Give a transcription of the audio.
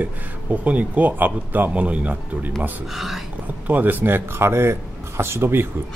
頬肉を炙ったものになっております。あとはですね、カレー、ハッシュドビーフ。